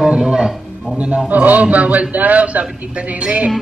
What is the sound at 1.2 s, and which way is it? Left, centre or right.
A man's voice, right.